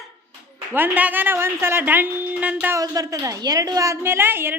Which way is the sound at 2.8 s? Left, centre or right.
Right.